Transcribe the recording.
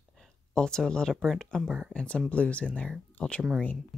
Also a lot of burnt umber and some blues in there, ultramarine.